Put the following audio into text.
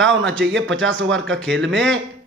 होना चाहिए 50 ओवर का खेल में।